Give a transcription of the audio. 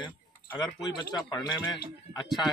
अगर कोई बच्चा पढ़ने में अच्छा है।